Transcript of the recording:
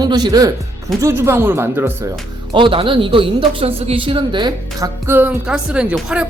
정도실을 보조 주방으로 만들었어요. 나는 이거 인덕션 쓰기 싫은데 가끔 가스레인지 화력